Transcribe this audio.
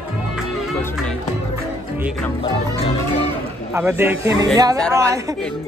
कुछ नहीं, एक नंबर। अबे देखे नहीं यार।